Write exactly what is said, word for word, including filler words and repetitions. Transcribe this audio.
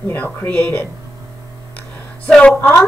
you know, created. So on